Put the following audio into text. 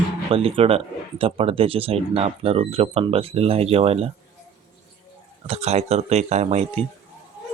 पलीकडं त्या पडद्याच्या साईडनं आपला रुद्र पण बसलेला आहे जेवायला. आता काय करतोय काय माहिती.